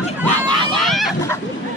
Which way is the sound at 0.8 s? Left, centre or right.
Centre.